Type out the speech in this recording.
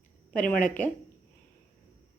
ಪರಿಮಳಕ್ಕೆ.